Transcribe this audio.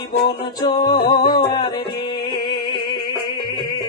জীবন জোয়ার রে।